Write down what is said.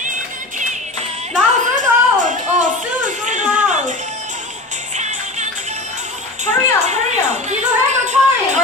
Now sold out. Oh, soon sold out. Hurry up, hurry up. We don't have a time.